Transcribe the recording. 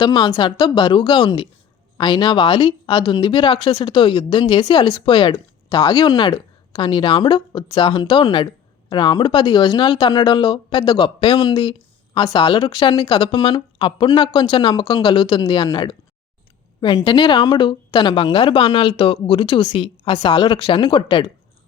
మాంసాలతో బరువుగా ఉంది. అయినా వాలి ఆ దుందుభి రాక్షసుడితో యుద్ధం చేసి అలసిపోయాడు, తాగి ఉన్నాడు. కానీ రాముడు ఉత్సాహంతో ఉన్నాడు. రాముడు 10 యోజనాలు తన్నడంలో పెద్ద గొప్పే ఉంది. ఆ సాలవృక్షాన్ని కదపమను, అప్పుడు నాకు కొంచెం నమ్మకం కలుగుతుంది అన్నాడు. వెంటనే రాముడు తన బంగారు బాణాలతో గురి చూసి ఆ సాలవృక్షాన్ని కొట్టాడు.